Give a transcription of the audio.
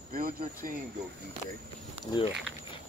Build your team, go DJ. Yeah.